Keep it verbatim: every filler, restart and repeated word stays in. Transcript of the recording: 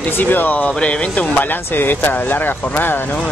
Principio, brevemente, un balance de esta larga jornada, ¿no?